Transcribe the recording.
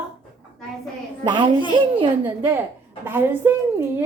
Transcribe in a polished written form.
날생. 날생이었는데 날생이의.